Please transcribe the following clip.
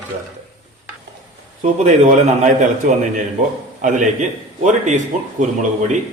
soup ഇതുപോലെ നന്നായി തിളച്ച് വന്നു കഴിയുമ്പോൾ അതിലേക്ക് 1 ടീസ്പൂൺ കുരുമുളക് പൊടി,